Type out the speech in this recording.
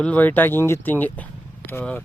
Full ವೈಟಾಗಿ ಹಿಂಗಿತ್ತು ಹಿಂಗೆ.